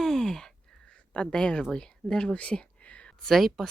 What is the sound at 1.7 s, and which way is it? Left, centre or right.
Speech, centre.